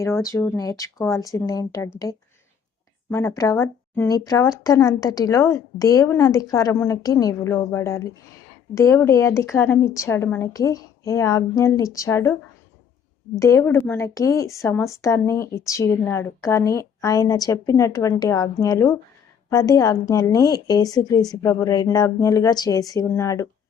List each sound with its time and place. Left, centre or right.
0.0 s a woman's voice: centre
3.1 s a woman's voice: centre
13.4 s a woman's voice: centre